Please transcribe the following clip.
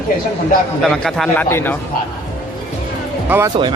แต่มันกระทัดรัดดีเนาะ เพราะว่าสวย